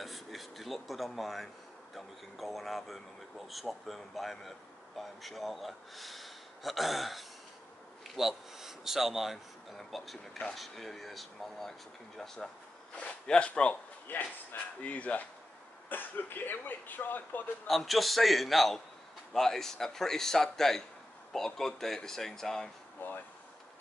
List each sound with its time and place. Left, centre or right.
0.0 s a sound: centre
2.0 s a man's voice: centre
12.9 s speech: left
14.0 s speech: left
14.8 s speech: left
15.9 s speech: left
17.6 s a man's voice: centre
22.9 s a sound: left